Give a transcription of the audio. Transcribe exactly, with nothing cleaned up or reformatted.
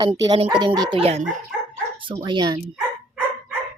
Tinanim ko din dito yan. So, ayan.